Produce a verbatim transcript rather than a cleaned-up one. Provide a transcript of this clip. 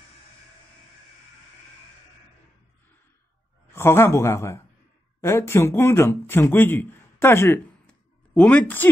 好看不好看？哎，挺工整，挺规矩。但是我们。